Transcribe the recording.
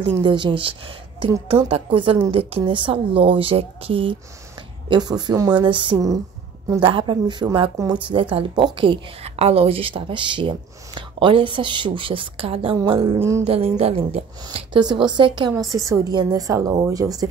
Linda, gente. Tem tanta coisa linda aqui nessa loja que eu fui filmando assim, não dava pra me filmar com muitos detalhes, porque a loja estava cheia. Olha essas xuxas, cada uma linda, linda, linda. Então, se você quer uma assessoria nessa loja, você